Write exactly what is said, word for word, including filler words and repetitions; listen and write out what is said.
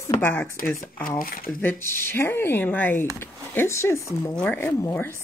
This box is off the chain. Like, it's just more and more.